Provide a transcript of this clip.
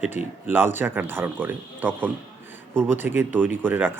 এটি লালচে আকার ধারণ করে তখন পূর্ব থেকে তৈরি করে রাখা।